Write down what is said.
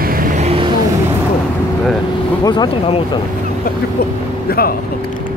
네. 벌써 한 통 다 먹었잖아. 야.